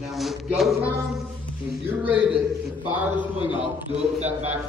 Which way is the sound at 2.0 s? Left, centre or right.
Centre.